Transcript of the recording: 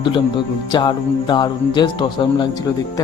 দারুণ দারুণ, just awesome লাগছিল দেখতে।